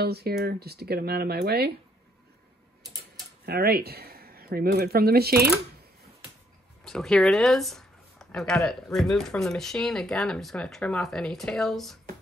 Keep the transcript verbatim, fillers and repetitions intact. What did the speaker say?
Here, just to get them out of my way. All right, remove it from the machine. So here it is. I've got it removed from the machine. Again, I'm just gonna trim off any tails.